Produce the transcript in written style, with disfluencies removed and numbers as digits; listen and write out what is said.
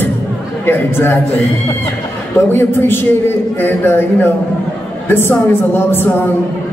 Yeah, exactly. But we appreciate it, and you know, this song is a love song.